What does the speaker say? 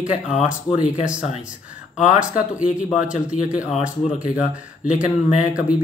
एक है आर्ट्स और एक है साइंस। आर्ट्स का तो एक ही बात चलती है कि आर्ट्स वो रखेगा, लेकिन मैं कभी भी।